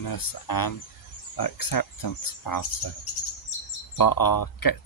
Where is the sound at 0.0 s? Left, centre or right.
Left.